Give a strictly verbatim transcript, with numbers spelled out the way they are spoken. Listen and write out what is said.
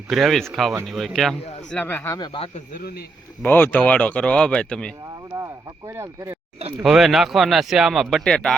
Gravy જ ખાવાની હોય કેમ? એટલે ભાઈ સામે બાકસ જરૂર નહીં. બહુ ધવાડો કરો હો ભાઈ તમે. હવે નાખવાના છે આમાં બટેટા.